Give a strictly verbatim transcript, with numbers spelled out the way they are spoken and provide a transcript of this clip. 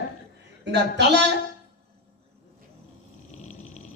இந்த தலை.